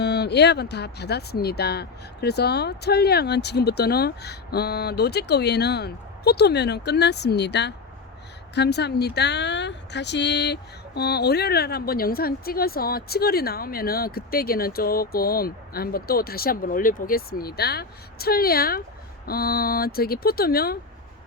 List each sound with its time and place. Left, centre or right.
0.0 s speech: left